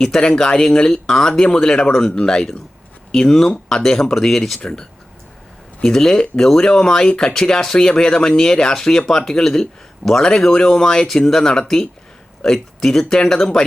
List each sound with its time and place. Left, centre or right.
0.0 s speech: centre
4.6 s speech: centre